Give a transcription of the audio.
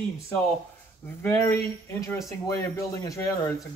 So very interesting way of building a trailer. It's a